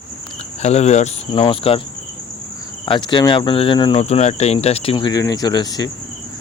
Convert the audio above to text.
Hello viewers, নমস্কার। আজকে আমি আপনাদের জন্য নতুন একটা ইন্টারেস্টিং ভিডিও নিয়ে চলে এসেছি।